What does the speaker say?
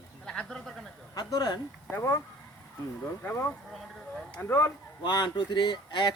হাত ধরেন। যাবো। Roll. যাবো and roll. 1 2 3।